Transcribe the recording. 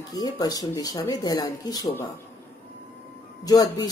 की है पश्चिम दिशा में दहलान की शोभा। जो अदबी।